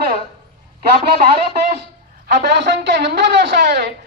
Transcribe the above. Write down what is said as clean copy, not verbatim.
की आपला भारत देश हा बहुसंख्य हिंदू देश आहे.